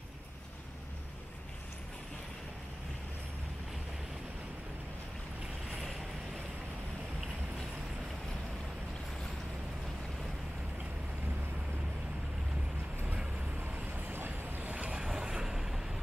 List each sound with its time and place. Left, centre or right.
5.8 s vehicle: centre
13.6 s vehicle: right
14.7 s vehicle: right
15.0 s vehicle: centre